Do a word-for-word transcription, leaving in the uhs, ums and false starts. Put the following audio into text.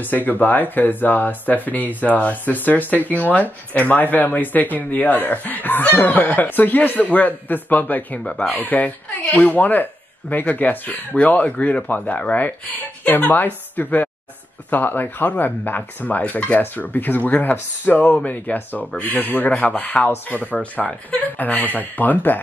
Say goodbye because uh, Stephanie's uh, sister's taking one and my family's taking the other. So here's the, where this bunk bed came about, okay? Okay. We want to make a guest room. We all agreed upon that, right? And my stupid ass thought, like, how do I maximize a guest room? Because we're gonna have so many guests over because we're gonna have a house for the first time. And I was like, bunk bed.